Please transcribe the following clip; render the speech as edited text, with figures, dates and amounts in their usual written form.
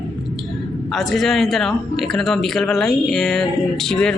আজকে জানো এখানে তোমার বিকালবেলায় শিবের।